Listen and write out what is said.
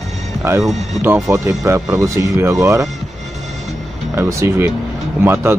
Aí eu vou botar uma foto aí pra vocês verem agora. Aí vocês verem o matador.